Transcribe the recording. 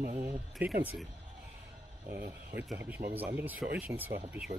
Tegernsee. Heute habe ich mal was anderes für euch und zwar habe ich heute